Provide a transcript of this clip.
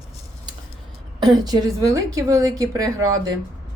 Через великі-великі преграды.